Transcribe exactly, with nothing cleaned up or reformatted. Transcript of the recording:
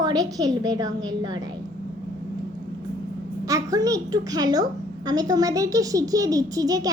পরে খেলবে রঙের লড়াই। এখন একটু খেলো, আমি তোমাদেরকে শিখিয়ে দিচ্ছি যে।